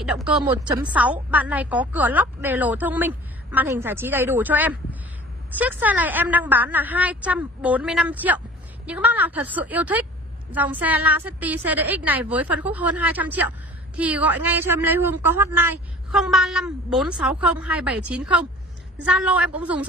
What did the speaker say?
Động cơ 1.6, bạn này có cửa lóc đề lổ thông minh, màn hình giải trí đầy đủ cho em. Chiếc xe này em đang bán là 245 triệu. Những bác nào thật sự yêu thích dòng xe Lacetti CDX này với phân khúc hơn 200 triệu thì gọi ngay cho em Lê Hương qua hotline 035 460 2790. Zalo em cũng dùng.